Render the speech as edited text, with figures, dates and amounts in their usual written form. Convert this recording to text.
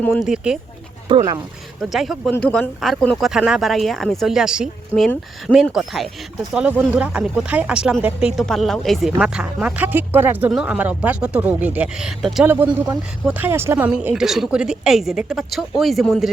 মন্দিরকে প্রণাম। তো যাই হোক বন্ধুগণ, আর কোনো কথা না বাড়াইয়ে আমি চলে আসি মেন মেন কথায়। তো চলো বন্ধুরা, আমি কোথায় আসলাম দেখতেই তো পারলাম, এই যে মাথা মাথা ঠিক করার জন্য আমার অভ্যাসগত রোগ এটা। তো চলো বন্ধুগণ, কোথায় আসলাম আমি এইটা শুরু করে দিই। এই যে দেখতে পাচ্ছ, ওই যে মন্দিরের।